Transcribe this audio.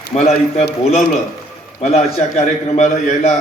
मला इथं बोलावलं. मला अशा कार्यक्रमाला यायला.